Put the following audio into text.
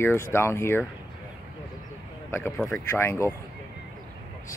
Here's down here, like a perfect triangle.